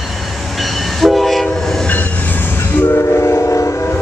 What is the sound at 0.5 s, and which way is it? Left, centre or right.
Train, centre.